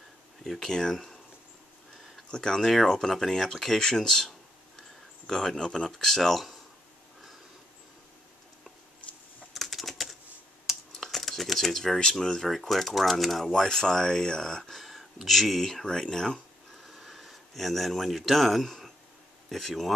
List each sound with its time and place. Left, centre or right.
0.4 s speech: centre
2.3 s speech: centre
9.5 s typing: centre
11.0 s a sound: centre
12.4 s speech: centre
16.8 s a sound: centre
19.5 s speech: centre